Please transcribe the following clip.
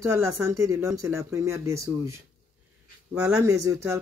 La santé de l'homme, c'est la première des choses. Voilà mes étoiles.